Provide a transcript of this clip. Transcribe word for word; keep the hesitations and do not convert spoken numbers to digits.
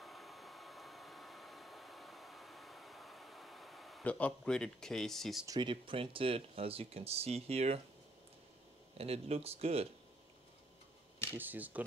The upgraded case is three D printed, as you can see here, and it looks good. This is gonna